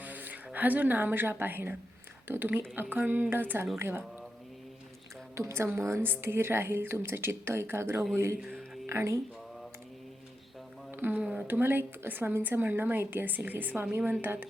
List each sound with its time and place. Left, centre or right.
0.0 s a woman's voice: right
5.3 s a woman's voice: right
6.0 s a woman's voice: right
8.4 s a sound: centre
8.9 s a woman's voice: right
11.1 s speech: right
11.6 s a woman's voice: right